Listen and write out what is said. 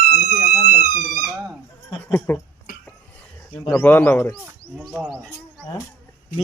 అందుకే అమ్మాయిని కలుపుకుంటే కనుక. పోదాం మరి. ఏం బా?